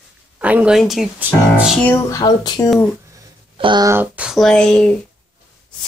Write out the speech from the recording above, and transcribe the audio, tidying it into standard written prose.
I'm going to teach you how to play.